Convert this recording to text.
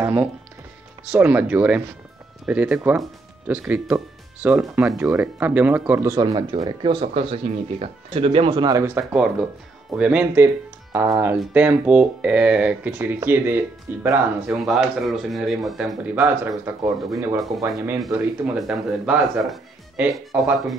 Sol maggiore, vedete qua c'è scritto Sol maggiore, abbiamo l'accordo Sol maggiore. Che cosa significa? Se dobbiamo suonare questo accordo, ovviamente al tempo che ci richiede il brano, se è un valzer lo suoneremo al tempo di valzer questo accordo, quindi con l'accompagnamento, il ritmo del tempo del valzer. E ho fatto un